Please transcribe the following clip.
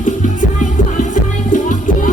ซ้ายขวาซ้ายขวาขวา